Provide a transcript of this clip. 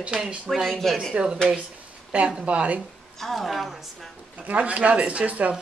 Changed the name, but it's still the very Bath and Body. Oh. I just love it. It's just a